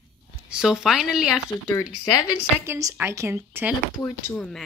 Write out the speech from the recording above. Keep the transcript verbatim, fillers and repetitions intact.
So finally, after thirty-seven seconds, I can teleport to a man.